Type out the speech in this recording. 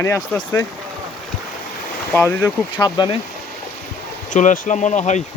পানি আস্তে আস্তে পা দিতে খুব সাবধানে চলে আসলাম মনে হয়।